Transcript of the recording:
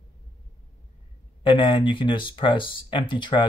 And then you can just press empty trash.